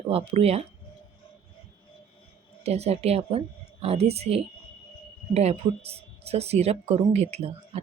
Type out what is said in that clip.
वापरूया. त्यासाठी आपण आधीच हे ड्रायफ्रूट्सचं सिरप करून घेतलं.